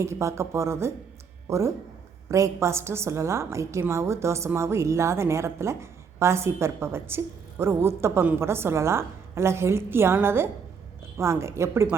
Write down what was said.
இன்றைக்கி பார்க்க போகிறது ஒரு பிரேக்ஃபாஸ்ட்டு சொல்லலாம். இட்லி மாவு தோசை மாவு இல்லாத நேரத்தில் பாசிப்பருப்பை வச்சு ஒரு ஊத்தப்பம் கூட சொல்லலாம். நல்லா ஹெல்த்தியானது. வாங்க எப்படி.